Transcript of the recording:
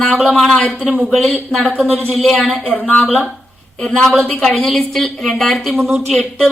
എറണാകുളമാണ് 1000-ന് മുകളിൽ നടക്കുന്ന ഒരു ജില്ലയാണ് എറണാകുളം. എറണാകുളത്തിൽ കഴിഞ്ഞ ലിസ്റ്റിൽ 2308